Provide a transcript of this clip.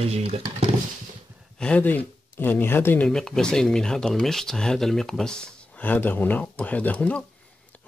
جيدا. هذين المقبسين من هذا المشط، هذا المقبس هذا هنا وهذا هنا.